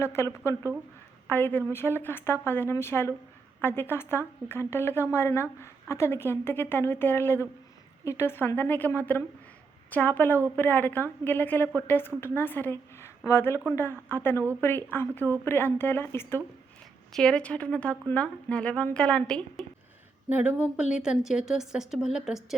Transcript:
కలుపుకుంటూ 5 నిమిషాలు కాస్త 10 నిమిషాలు, అది కాస్త గంటలుగా మారినా అతనికి ఎంతకీ తనివి తీరలేదు. ఇటు స్పందనకి మాత్రం చేపల ఊపిరి ఆడక గిలగిల కొట్టేసుకుంటున్నా సరే వదలకుండా అతని ఊపిరి ఆమెకి ఊపిరి అందేలా ఇస్తూ చీరచాటున దాక్కున్న నెలవంక లాంటి నడుం వంపుల్ని తన చేతితో స్ట్రెస్ట్ బల్ల ప్రెస్.